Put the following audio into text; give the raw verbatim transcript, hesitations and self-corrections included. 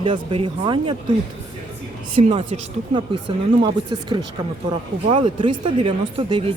Для зберігання тут сімнадцять штук написано. Ну, мабуть, це з кришками порахували. триста дев'яносто дев'ять.